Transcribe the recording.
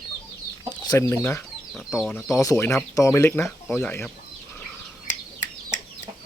เส้นหนึ่งนะตอนะตอสวยนะครับตอไม่เล็กนะตอใหญ่ครับ